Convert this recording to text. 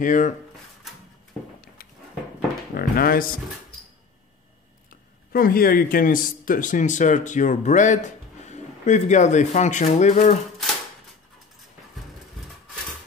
Here, very nice. From here you can insert your bread. We've got the function lever.